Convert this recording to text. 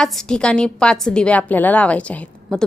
5 ठिकाणी 5 दिवे आपल्याला लावायचे आहेत. मग.